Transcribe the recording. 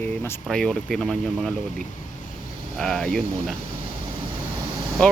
Mas priority naman yung mga lodi. Yun muna.